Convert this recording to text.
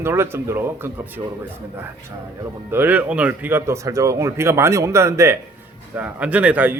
놀랄 정도로 금값이 오르고 있습니다. 자, 여러분들 오늘 비가 또 살짝, 오늘 비가 많이 온다는데, 자, 안전에 다.